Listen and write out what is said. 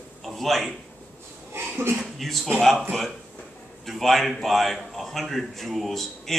of light, useful output, divided by 100 joules in.